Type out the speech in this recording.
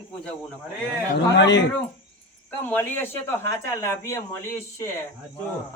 પૂજવું ન કે મળી હશે તો હાચા લાભીએ મળી હશે.